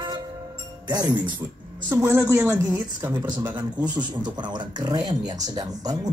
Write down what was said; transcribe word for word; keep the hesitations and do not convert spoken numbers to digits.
Dari Wings Food. Sebuah lagu yang lagi hits kami persembahkan khusus untuk orang-orang keren yang sedang bangun.